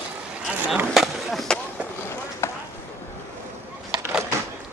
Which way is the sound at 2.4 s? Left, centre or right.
Left.